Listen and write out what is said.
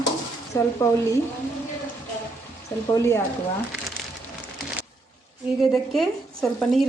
ಸ್ವಲ್ಪ ಹುಳಿ ಹಾಕುವ. ಈಗ ಇದಕ್ಕೆ ಸ್ವಲ್ಪ ನೀರು.